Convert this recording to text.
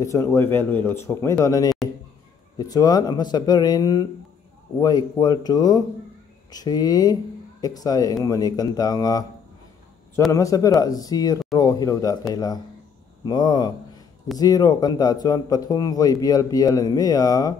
Tichuan y value lo chhuak mai dawn ani. Tichuan a hmasa berin y equal to 3 xi engmawni kan dang a. Chuan a hmasa berah 0 hi lo dah thei la maw. 0 kan dah chuan pathum voi bial bial ani mai a.